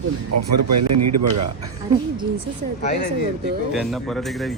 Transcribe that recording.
Offer पहिले नीट बघा. अरे, जीन्सच आहे, तू कसं करतोय? त्यांना परत एकदा.